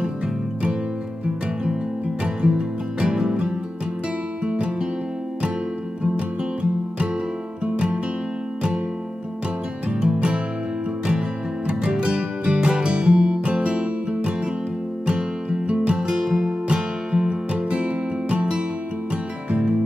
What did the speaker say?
(no speech)